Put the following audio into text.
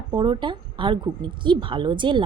পরোটা আর ঘুগনি, কি ভালো যে।